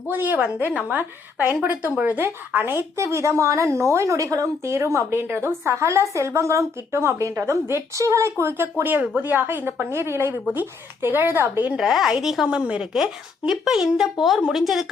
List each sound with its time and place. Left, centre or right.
0.1 s a woman's voice: right
11.7 s speech: centre
12.5 s speech: centre